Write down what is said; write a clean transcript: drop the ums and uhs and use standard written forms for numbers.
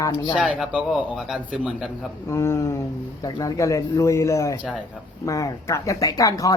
เหมือนกัน ใช่ครับเขาก็ออกอาการซึมเหมือนกันครับ จากนั้นก็เลยลุยเลย ใช่ครับ มากะจะเตะก้านคอ